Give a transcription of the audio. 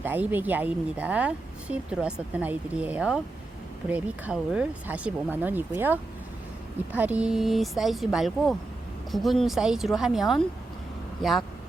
나이베기 아이입니다. 수입 들어왔었던 아이들이에요. 브레비카울 45만원이고요. 이파리 사이즈 말고 구근 사이즈로 하면 약